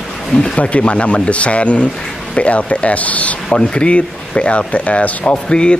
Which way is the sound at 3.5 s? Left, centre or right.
Left.